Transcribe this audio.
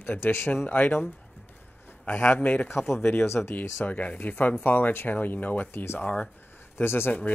edition item. I have made a couple of videos of these, so again, if you follow my channel, you know what these are. This isn't